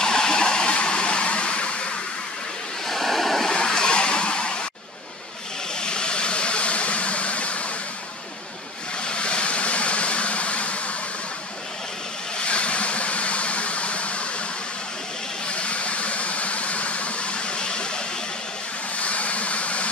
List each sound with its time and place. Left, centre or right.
0.0 s a sound: centre
2.9 s waves: centre
3.4 s vehicle: left
5.8 s vehicle: left
9.0 s vehicle: left
12.4 s vehicle: left
15.4 s vehicle: left
18.9 s vehicle: left